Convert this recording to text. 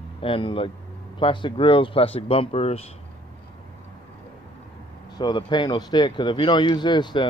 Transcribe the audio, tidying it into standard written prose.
And like plastic grills, plastic bumpers, so the paint will stick. Because if you don't use this, then